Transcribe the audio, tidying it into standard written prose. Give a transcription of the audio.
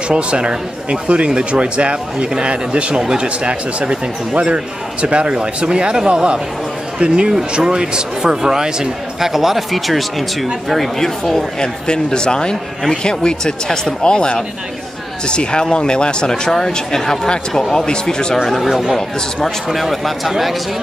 Control Center, including the Droidz app, and you can add additional widgets to access everything from weather to battery life. So when you add it all up, the new Droids for Verizon pack a lot of features into very beautiful and thin design, and we can't wait to test them all out to see how long they last on a charge and how practical all these features are in the real world. This is Mark Spoonauer with Laptop Magazine.